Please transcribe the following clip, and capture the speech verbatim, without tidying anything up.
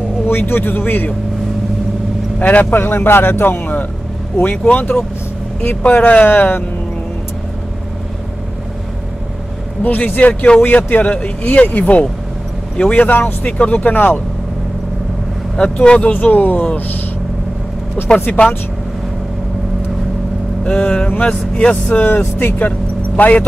O intuito do vídeo era para relembrar então o encontro e para hum, vos dizer que eu ia ter, ia e vou, eu ia dar um sticker do canal a todos os, os participantes, uh, mas esse sticker vai então.